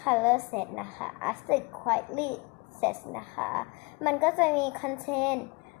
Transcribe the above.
Color Set นะคะ Artist Quietly Set นะคะมันก็จะมี contain